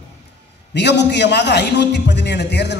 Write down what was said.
மிக முக்கியமாக 517 தேர்தல்.